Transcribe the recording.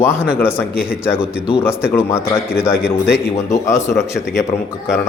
ವಾಹನಗಳ ಸಂಖ್ಯೆ ಹೆಚ್ಚಾಗುತ್ತಿದ್ದು, ರಸ್ತೆಗಳು ಮಾತ್ರ ಕಿರಿದಾಗಿರುವುದೇ ಈ ಒಂದು ಅಸುರಕ್ಷತೆಗೆ ಪ್ರಮುಖ ಕಾರಣ.